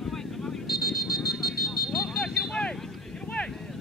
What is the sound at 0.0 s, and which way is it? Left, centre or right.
Vehicle, centre.